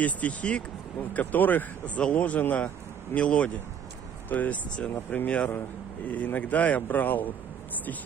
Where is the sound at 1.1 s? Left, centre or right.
Left.